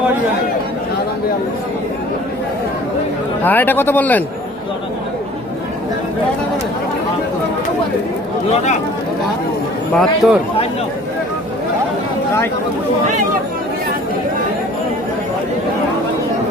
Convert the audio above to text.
হ্যাঁ, এটা কত বললেন? 72।